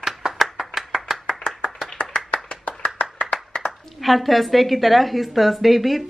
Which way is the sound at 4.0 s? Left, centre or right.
Centre.